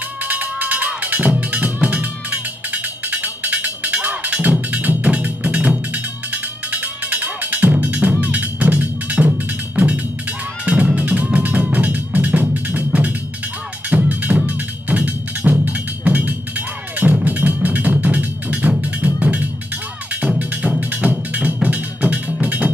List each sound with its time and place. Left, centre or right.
0.2 s music: right
8.2 s percussion: right
9.8 s music: right